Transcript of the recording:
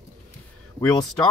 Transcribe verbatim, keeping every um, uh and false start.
We will start.